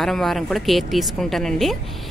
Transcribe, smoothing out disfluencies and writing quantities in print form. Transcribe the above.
వారం వారం కూడా కేర్ తీసుకుంటానండి.